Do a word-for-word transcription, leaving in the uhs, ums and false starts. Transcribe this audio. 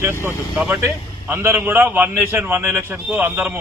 చేసుకోవచ్చు. కాబట్టి అందరం కూడా one nation one election కు అందరము.